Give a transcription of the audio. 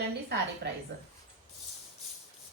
అండి శారీ ప్రైస్.